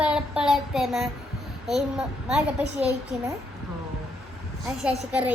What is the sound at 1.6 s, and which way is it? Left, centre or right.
A woman's voice, centre.